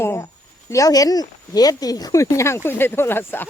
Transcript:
เหลียวเห็นเห็ดติ คุยย่างคุยในโทรศัพท์